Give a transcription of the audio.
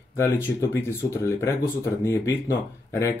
Da li će to biti sutra ili prekosutra, nije bitno, rekao.